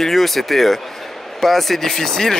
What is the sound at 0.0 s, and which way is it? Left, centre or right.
Speech, centre.